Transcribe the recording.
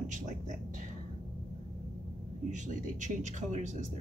Like that. Usually they change colors as they're